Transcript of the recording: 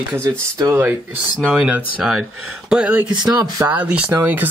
Because it's still like snowing outside, but like it's not badly snowing because